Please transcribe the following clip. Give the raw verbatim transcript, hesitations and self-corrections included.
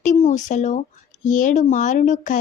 మూసలో ఏడు మారులు.